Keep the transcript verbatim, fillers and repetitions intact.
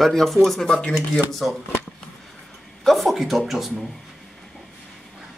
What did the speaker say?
Rodney, you force me back in the game, so go fuck it up just now.